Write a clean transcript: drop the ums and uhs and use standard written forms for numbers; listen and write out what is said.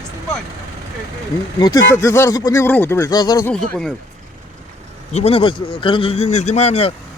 Снимай меня. Эй, эй. Ну ти зараз зупинив рух, дивись, зараз рух зупинив. Зупинив, бач, каже, не знімай мене.